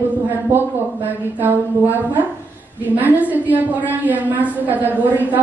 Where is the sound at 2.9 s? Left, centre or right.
Right.